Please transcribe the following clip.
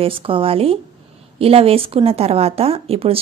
వేసుకోవాలి. ఇలా వేసుకున్న తర్వాత ఇప్పుడు